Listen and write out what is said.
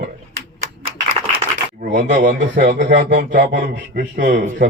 ఇప్పుడు 100% చేపలు ఫిష్.